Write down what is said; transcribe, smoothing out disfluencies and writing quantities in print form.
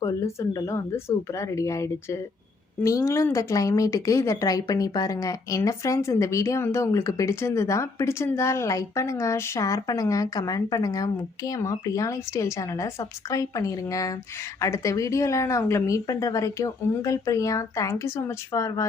கொள்ளு சுண்டலும் வந்து சூப்பராக ரெடி ஆயிடுச்சு. நீங்களும் இந்த கிளைமேட்டுக்கு இதை ட்ரை பண்ணி பாருங்கள். என்ன ஃப்ரெண்ட்ஸ், இந்த வீடியோ வந்து உங்களுக்கு பிடிச்சிருந்ததா? பிடிச்சிருந்தா லைக் பண்ணுங்கள், ஷேர் பண்ணுங்கள், கமெண்ட் பண்ணுங்கள். முக்கியமாக பிரியா லைஃப் ஸ்டைல் சேனலை சப்ஸ்கிரைப் பண்ணிடுங்க. அடுத்த வீடியோவில் நான் உங்களை மீட் பண்ணுற வரைக்கும் உங்கள் Priya. Thank you so much for.